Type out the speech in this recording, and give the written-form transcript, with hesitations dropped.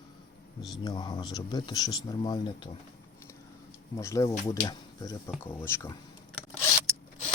З нього зробити щось нормальне, то, можливо, буде перепаковочка.